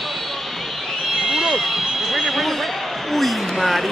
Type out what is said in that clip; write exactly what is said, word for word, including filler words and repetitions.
Uy, Mari.